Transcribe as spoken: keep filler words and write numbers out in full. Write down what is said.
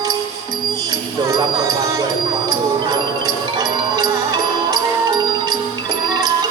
จงรับรางวัลด้วยความมือครับ